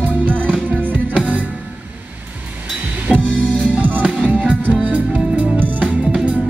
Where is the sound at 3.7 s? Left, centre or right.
Right.